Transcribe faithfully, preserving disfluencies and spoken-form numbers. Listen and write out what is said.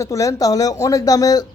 তুলেন তাহলে অনেক দামে।